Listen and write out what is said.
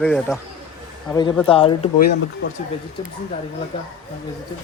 കേട്ടോ. അപ്പോൾ ഇനിയിപ്പോൾ താഴോട്ട് പോയി നമുക്ക് കുറച്ച് വെജിറ്റബിൾസും കാര്യങ്ങളൊക്കെ.